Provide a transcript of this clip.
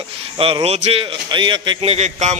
રોજે અહીંયા કંઈક ને કંઈક કામ.